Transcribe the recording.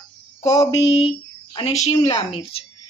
કોબી અને શિમલા મિર્ચ.